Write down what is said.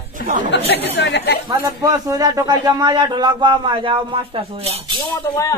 मतलब वो सो जा, डुकरिया मर जा, ढोलक बा मर जा और मास्टर सो जा। यूं तो भाई।